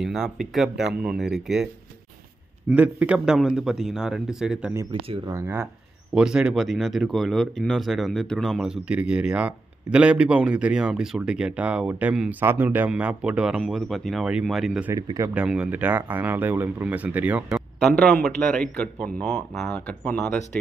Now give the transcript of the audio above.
பார்த்தீங்கன்னா பிக்கப் டேம்னு ஒன்று இருக்குது. இந்த பிக்கப் டேம்ல வந்து பார்த்தீங்கன்னா ரெண்டு சைடு தண்ணியை பிரித்து விடுறாங்க. ஒரு சைடு பார்த்தீங்கன்னா திருக்கோயிலூர், இன்னொரு சைடு வந்து திருவண்ணாமலை சுற்றி இருக்க ஏரியா. இதெல்லாம் எப்படிப்பா உனக்கு தெரியும் அப்படின்னு சொல்லிட்டு கேட்டால், ஒரு time Sathanur dam map போட்டு வரும்போது பார்த்தீங்கன்னா வழி மாறி இந்த சைடு பிக்கப் டேமுக்கு வந்துட்டேன். அதனால தான் இவ்வளோ இன்ஃபர்மேஷன் தெரியும். தண்டராம்பட்டில் ரைட் கட் பண்ணோம். நான் கட் பண்ணாத.